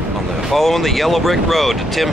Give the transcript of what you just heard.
Following the yellow brick road to Tim